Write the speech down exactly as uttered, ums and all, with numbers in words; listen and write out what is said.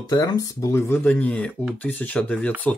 Terms були видані у тисяча дев'ятсот.